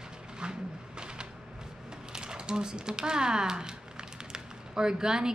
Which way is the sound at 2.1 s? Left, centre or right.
Centre.